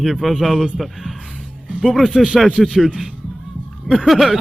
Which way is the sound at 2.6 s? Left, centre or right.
Centre.